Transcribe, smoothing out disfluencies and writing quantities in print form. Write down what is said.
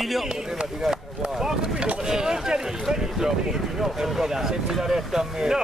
Poteva tirare. Ho capito, ma se mi dà retta a me.